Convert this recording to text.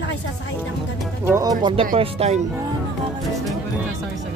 Na kayo sasakay ng ganito. Oo, for the first time. First time ko rin sasakay sa